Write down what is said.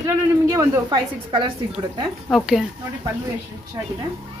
ಇದರಲ್ಲೂ ನಿಮಗೆ ಒಂದು 5-6 ಕಲರ್ ಸಿಗ್ಬಿಡುತ್ತೆ. ನೋಡಿ, ಪಲ್ಲು ಎಷ್ಟು ರಿಚ್ ಆಗಿದೆ.